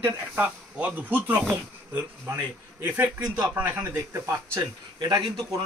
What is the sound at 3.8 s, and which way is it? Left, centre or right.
Speech, right.